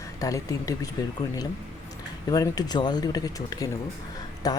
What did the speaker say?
তালের তিনটে বীজ বের করে নিলাম। এবার আমি একটু জল দিয়ে ওটাকে চটকে নেবো। তার।